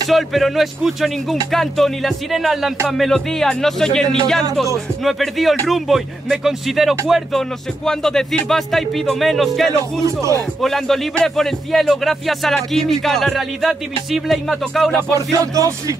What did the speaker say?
Sol, pero no escucho ningún canto, ni las sirenas lanzan melodías, no se oyen ni llantos. No he perdido el rumbo y me considero cuerdo. No sé cuándo decir basta y pido menos que lo justo. Volando libre por el cielo gracias a la química, la realidad divisible y me ha tocado la porción tóxica.